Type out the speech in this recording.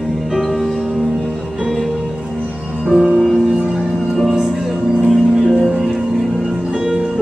(no speech)